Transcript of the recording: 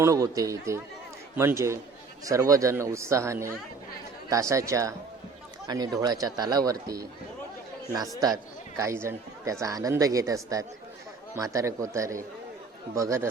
होते इथे, म्हणजे सर्वजण उत्साहाने ताशाच्या आणि ढोलाच्या तालावरती नाचतात. काहीजण त्याचा आनंद घेत असतात, म्हातारे कोतारे बघत.